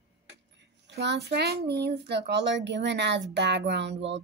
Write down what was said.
Transparent means the color given as background will